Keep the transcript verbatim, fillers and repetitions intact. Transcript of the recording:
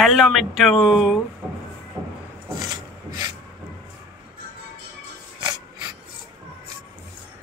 Hello Mithu.